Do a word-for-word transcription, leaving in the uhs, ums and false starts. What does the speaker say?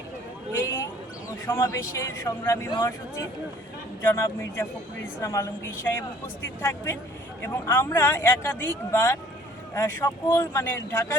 এই সমাবেশে সংগ্রামী মহাসচিব জনাব মির্জা ফখরুল ইসলাম আলমগীর সাহেব উপস্থিত থাকবেন এবং আমরা একাধিকবার সকল মানে ঢাকা।